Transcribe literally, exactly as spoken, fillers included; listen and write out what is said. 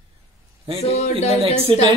Right? In an So does the accident.